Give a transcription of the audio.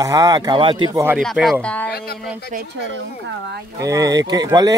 Ajá, cabal, tipo jaripeo. En el pecho de un caballo. ¿Cuál es?